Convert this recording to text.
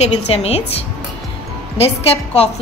Table চামচ নেসক্যাফ coffee.